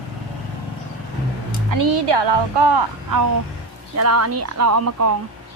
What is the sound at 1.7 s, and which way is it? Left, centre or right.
Speech, right.